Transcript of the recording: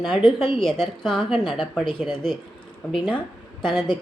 நடுகல் எதற்காக நடப்படுகிறது அப்படின்னா தனது.